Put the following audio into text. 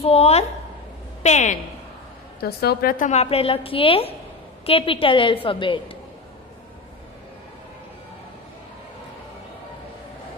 For pen. તો સૌપ્રથમ આપણે લખીએ કેપિટલ આલ્ફાબેટ.